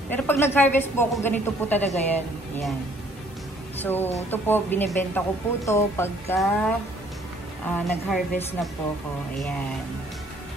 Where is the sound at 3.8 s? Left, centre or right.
Centre.